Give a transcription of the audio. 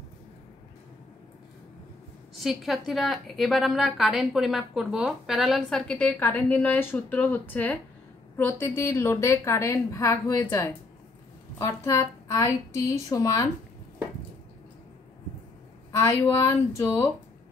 শিক্ষার্থীরা, এবার আমরা কারেন্ট পরিমাপ করব। প্যারালাল সার্কিটে কারেন্ট নির্ণয়ের সূত্র হচ্ছে প্রতিটি লোডে কারেন্ট ভাগ হয়ে যায়, অর্থাৎ IT সমান I1 যোগ।